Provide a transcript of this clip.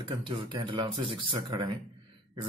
Welcome to Candela Physics Academy.